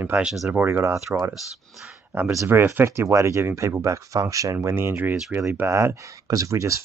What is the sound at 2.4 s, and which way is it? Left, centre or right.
Speech, right.